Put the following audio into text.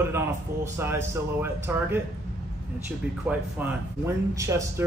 Put it on a full-size silhouette target, and it should be quite fun. Winchester.